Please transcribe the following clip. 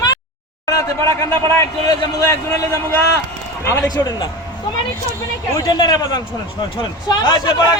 পাড়া কান্দা পাড়া, একজনের জামুগা, একজনের জামুগা। আমার রিক্সা ওঠেন না। তোমার রিক্সা উঠবে না কেন? ওইটেন না রে বাজান, শোনেন শোনেন শোনেন। এই পাড়া।